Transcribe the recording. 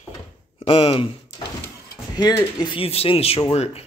Here, if you've seen the short,